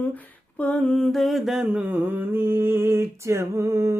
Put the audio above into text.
పొందెదను నిత్యము.